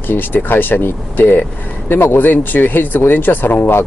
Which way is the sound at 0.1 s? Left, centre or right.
Left.